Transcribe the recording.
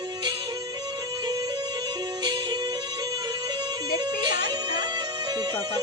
দেখতেই। চুপ কর।